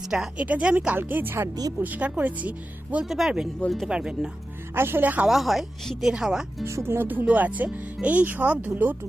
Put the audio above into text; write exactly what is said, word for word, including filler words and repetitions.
এটা যে আমি কালকেই ঝাড় দিয়ে পরিষ্কার করেছি বলতে পারবেন? বলতে পারবেন না। আসলে হাওয়া হয়, শীতের হাওয়া, শুকনো ধুলো আছে, এই সব ধুলো।